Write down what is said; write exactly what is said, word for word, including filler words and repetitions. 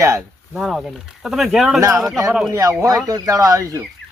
યાર. ના ના, વાંધો નહીં. તો તમે ઘેર રોટલા ના, હવે ઘેર હું નહીં આવું હોય તો એક દાડો આવીશું.